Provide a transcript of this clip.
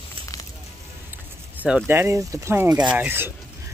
So that is the plan, guys.